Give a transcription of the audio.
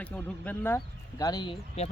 কেউ ঢুকবেন না, গাড়ি।